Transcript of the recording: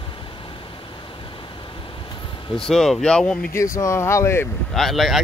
What's up? Y'all want me to get some? Holla at me. I